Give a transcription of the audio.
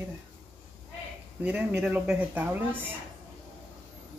Miren, miren los vegetales.